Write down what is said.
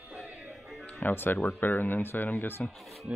Outside work better than inside, I'm guessing.